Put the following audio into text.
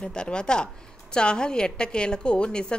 తర్వాత చాహల్ ఎట్టకేలకు.